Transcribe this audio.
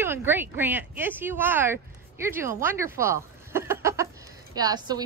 Doing great, Grant. Yes, you are. You're doing wonderful. Yeah, so we